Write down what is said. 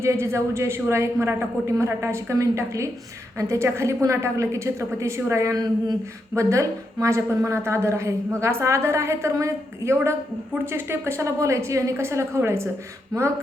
जय जिजाऊ जय शिवराय, एक मराठा कोटी मराठा अशी कमेंट टाकली आणि त्याच्या खाली पुन्हा टाकलं की छत्रपती शिवरायांबद्दल माझ्या पण मनात आदर आहे. मग असा आदर आहे तर मग एवढं पुढचे स्टेप कशाला बोलायची आणि कशाला खवळायचं मग?